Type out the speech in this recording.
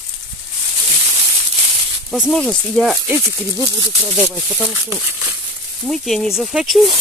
Возможно, я эти грибы буду продавать, потому что мыть я не захочу.